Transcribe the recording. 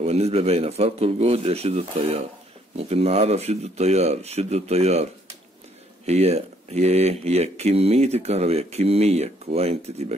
هو النسبة بين فرق الجهد إلى شدة التيار. ممكن نعرف شدة التيار. شدة التيار هي إيه؟ هي كمية الكهربية، كمية quantity.